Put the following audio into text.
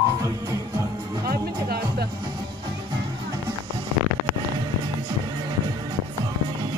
Abimin tek arttı.